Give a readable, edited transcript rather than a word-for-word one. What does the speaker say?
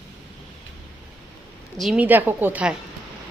Jimmy দেখো কোথায়।